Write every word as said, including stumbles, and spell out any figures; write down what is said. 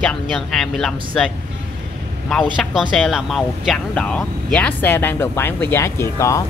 trăm nhân hai mươi lăm C. Màu sắc con xe là màu trắng đỏ. Giá xe đang được bán với giá chỉ có.